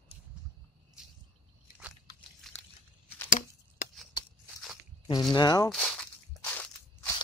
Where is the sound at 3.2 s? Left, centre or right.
Left.